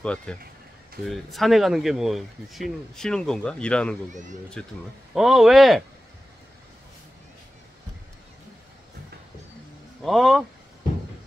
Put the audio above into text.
것 같아요. 그 산에 가는 게 뭐 쉬는 건가? 일하는 건가? 뭐 어쨌든 뭐. 왜? 어?